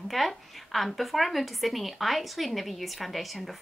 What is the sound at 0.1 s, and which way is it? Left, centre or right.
Speech, centre.